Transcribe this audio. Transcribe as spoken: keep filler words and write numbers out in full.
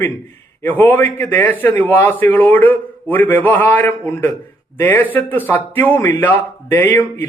യഹോവയ്ക്ക് ദേശനിവാസികളോട് ഒരു വ്യവഹാരം ഉണ്ട്. ദേശത്ത് സത്യവുമില്ല, ദയയും.